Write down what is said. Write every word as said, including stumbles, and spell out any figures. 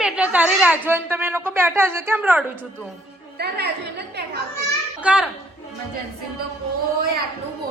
એટલે તારી રાહ જોઈને તમે લોકો બેઠા છો, કેમ રડું છું તું? તાર રાહ જોઈને જ બેઠા. કર. જેન્સીન તો કોઈ આટલું.